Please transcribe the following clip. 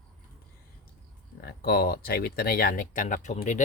นะก็ใช้วิจารณญาณในการรับชมด้วยเด้อ